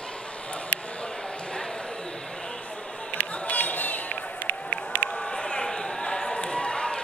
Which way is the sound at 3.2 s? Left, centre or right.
Left.